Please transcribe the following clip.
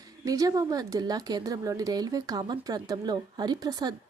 నిజామాబాద్ జిల్లా కేంద్రంలోని railway common ప్రాంతంలో హరిప్రసాద్.